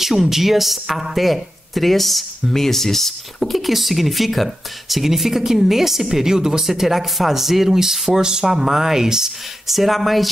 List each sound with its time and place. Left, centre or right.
0.0 s speech: centre
3.5 s speech: centre; by 6.6 s right
6.6 s speech: centre
8.1 s speech: right
8.5 s speech: centre
9.7 s speech: centre